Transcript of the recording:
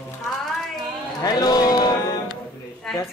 Hi. Hello.